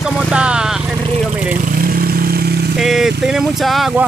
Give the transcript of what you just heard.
¿Cómo está el río? Miren. Tiene mucha agua.